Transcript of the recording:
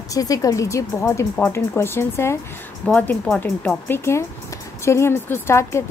अच्छे से कर लीजिए, बहुत इंपॉर्टेंट क्वेश्चंस है, बहुत इंपॉर्टेंट टॉपिक है। चलिए हम इसको स्टार्ट करते।